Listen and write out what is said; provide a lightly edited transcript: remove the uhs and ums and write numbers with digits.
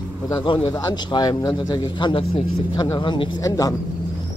Und dann sollen die das anschreiben. Dann sagt er, ich kann das nicht, ich kann daran nichts ändern.